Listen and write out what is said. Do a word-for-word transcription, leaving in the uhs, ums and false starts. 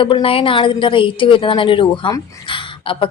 Double nine ആണ് ഇതിന്റെ rate വരുന്നതാണ് എന്റെ ഒരു ഊഹം. അപ്പോൾ.